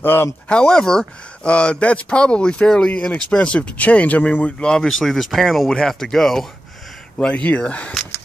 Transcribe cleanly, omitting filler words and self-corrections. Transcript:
However, that's probably fairly inexpensive to change. I mean, obviously this panel would have to go right here.